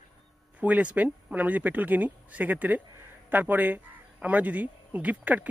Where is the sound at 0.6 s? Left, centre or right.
Centre.